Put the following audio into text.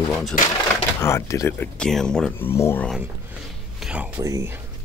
Move on to the... I did it again. What a moron. Golly.